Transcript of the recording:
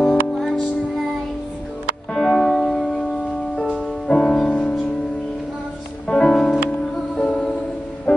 Watch life go by. Dream of tomorrow.